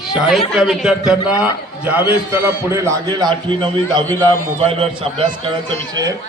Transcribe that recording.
शाळेतल्या विद्यार्थ्यांना ज्यावेळेस त्याला पुढे लागेल 8वी 9वी 10वीला मोबाईलवर अभ्यास करायचा विषय.